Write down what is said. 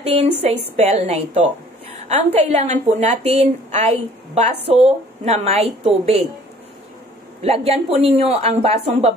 Sa spell na ito. Ang kailangan po natin ay baso na may tubig. Lagyan po ninyo ang basong